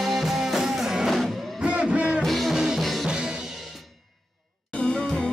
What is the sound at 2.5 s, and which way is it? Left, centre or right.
Music, centre.